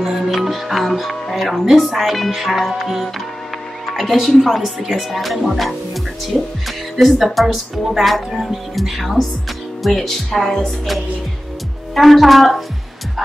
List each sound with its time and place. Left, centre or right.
0.0 s speech: centre
6.3 s speech: centre
7.0 s speech: centre